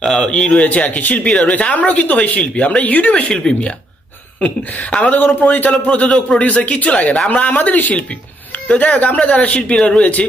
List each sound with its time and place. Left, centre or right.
0.0 s speech: centre; by 10.2 s left